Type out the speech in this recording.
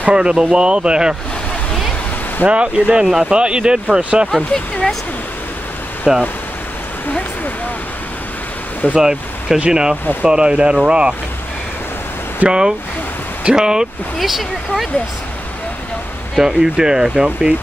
Part of the wall there. No, you didn't. I thought you did for a second. I'll take the rest of it. Don't. Where's the rock? Because I thought I'd had a rock. Don't. Don't. You should record this. Don't you dare. Don't be.